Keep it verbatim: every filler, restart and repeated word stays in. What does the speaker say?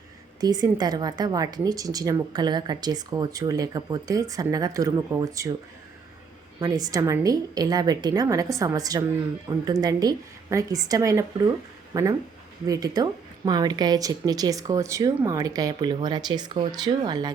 తీసిన తర్వాత వాటిని చిన్న చిన్న ముక్కలుగా కట్ చేసుకోవచ్చు, లేకపోతే సన్నగా తురుముకోవచ్చు, మన ఇష్టం అండి. ఎలా పెట్టినా మనకు సంవత్సరం ఉంటుందండి. మనకి ఇష్టమైనప్పుడు మనం వీటితో మామిడికాయ చట్నీ చేసుకోవచ్చు, మామిడికాయ పులిహోర చేసుకోవచ్చు. అలాగే.